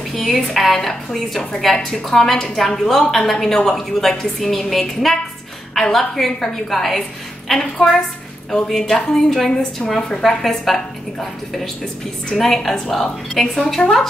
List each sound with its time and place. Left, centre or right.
0.1 s a woman's voice: centre
9.5 s a woman's voice: centre
10.2 s a woman's voice: centre